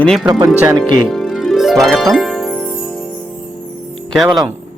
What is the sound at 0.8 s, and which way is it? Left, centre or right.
Harp, centre.